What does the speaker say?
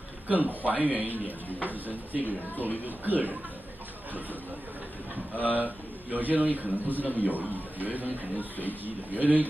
更还原一点鲁智深这个人作为一个个人的准则。有些东西可能不是那么有意的，有些东西可能是随机的，有些东西。